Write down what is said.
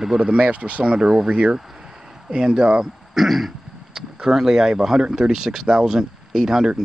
To go to the master cylinder over here, and currently I have 136,800.